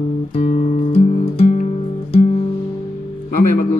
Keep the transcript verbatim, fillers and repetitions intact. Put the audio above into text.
Mamaya magluto.